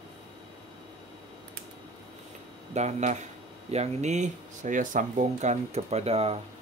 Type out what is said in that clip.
Dan yang ini saya sambungkan kepada